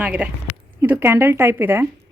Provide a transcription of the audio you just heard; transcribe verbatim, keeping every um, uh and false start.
ಆಗಿದೆ. ಇದು candle type ಇದೆ.